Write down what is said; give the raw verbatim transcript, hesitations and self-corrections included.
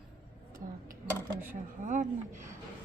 Так, він дуже гарний.